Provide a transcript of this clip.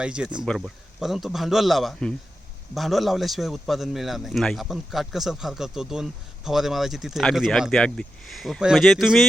पाहिजेच. परंतु भांडवल लावा. भांडवल लावल्याशिवाय उत्पादन मिळणार नाही. नाही. आपण काटकसर फार करतो, दोन फवारे मारायचे तिथे एकच मारतो. अगदी. म्हणजे कृपया ते तुम्ही.